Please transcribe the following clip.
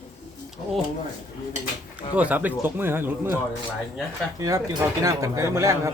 โอ้ โทรศัพท์เลยตกมือฮะหลุดมือ นี่นะครับกินข้าวกินน้ำกันกันมื้อแรงครับ